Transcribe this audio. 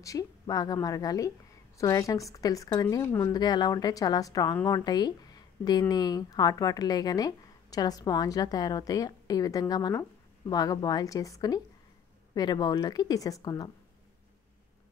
బాగా మరగాలి. Soya chunks తెలుసు కదండి, ముందుగా ఎలా ఉంటాయి, చాలా స్ట్రాంగ్గా ఉంటాయి. దీన్ని హాట్ వాటర్ లేగానే చాలా స్పాంజ్లా తయారవుతాయి. ఈ విధంగా మనం బాగా బాయిల్ చేసుకుని వేరే బౌల్లోకి తీసేసుకుందాం.